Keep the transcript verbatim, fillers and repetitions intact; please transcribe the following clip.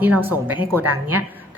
ที่เราส่งไปให้โกดังเนี้ย